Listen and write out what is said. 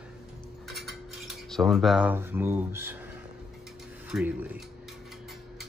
Solenoid valve moves freely.